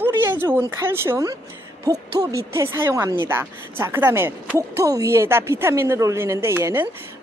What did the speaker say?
뿌리에 좋은 칼슘 복토 밑에 사용합니다. 자, 그 다음에 복토 위에다 비타민을 올리는데 얘는